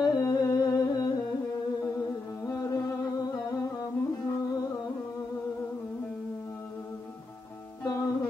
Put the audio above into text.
Aramıza.